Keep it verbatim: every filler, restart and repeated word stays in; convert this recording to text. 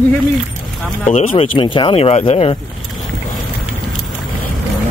You hear me? Well, there's Richmond County right there.